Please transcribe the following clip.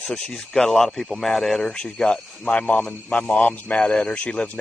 So she's got a lot of people mad at her. She's got my mom, and my mom's mad at her. She lives